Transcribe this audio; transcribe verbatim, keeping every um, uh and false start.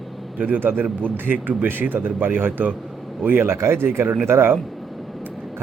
যদিও তাদের বুদ্ধি একটু বেশি, তাদের বাড়ি হয়তো ওই এলাকায়, যেই কারণে তারা।